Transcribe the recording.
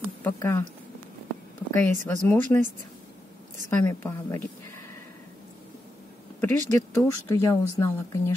Пока есть возможность с вами поговорить. Прежде то, что я узнала, конечно.